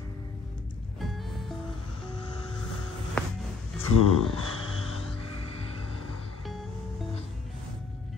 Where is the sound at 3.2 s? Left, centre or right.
Centre.